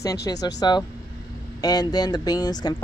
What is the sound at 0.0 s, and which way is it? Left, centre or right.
Speech, centre.